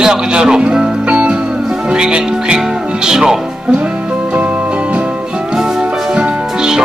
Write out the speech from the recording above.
그냥 그대로 quick and quick, slow.